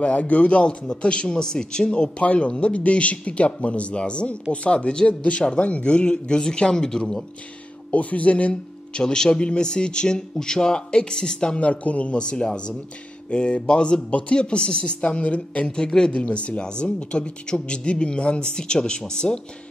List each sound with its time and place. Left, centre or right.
0.0 s speech: left
1.4 s speech: left
2.2 s speech: left
7.9 s a man's voice: left
8.9 s speech: left
9.3 s speech: left
11.6 s a man's voice: left
15.0 s a man's voice: left
15.6 s speech: left
16.1 s speech: left